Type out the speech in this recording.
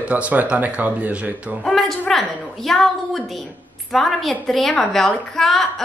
Svoja ta neka obilježja i to. U međuvremenu, ja ludim. Stvarno mi je trema velika.